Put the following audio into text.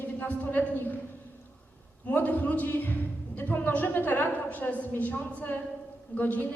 19-letnich młodych ludzi, gdy pomnożymy te lata przez miesiące, godziny.